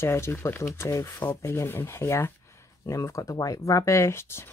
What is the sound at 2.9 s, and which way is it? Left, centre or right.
Speech, left.